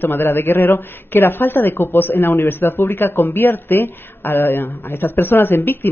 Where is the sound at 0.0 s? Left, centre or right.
Left.